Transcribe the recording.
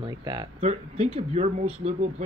Like that. Think of your most liberal place.